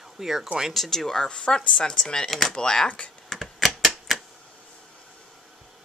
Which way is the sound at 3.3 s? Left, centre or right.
Centre.